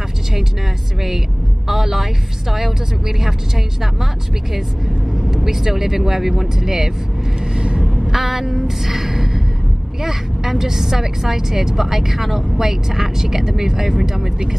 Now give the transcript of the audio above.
Have to change nursery. Our lifestyle doesn't really have to change that much because we're still living where we want to live. And yeah, I'm just so excited, but I cannot wait to actually get the move over and done with, because